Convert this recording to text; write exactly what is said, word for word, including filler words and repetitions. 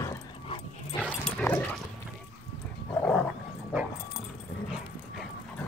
(no speech)